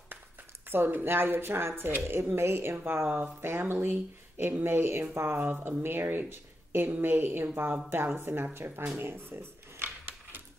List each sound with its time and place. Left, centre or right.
0.7 s speech: right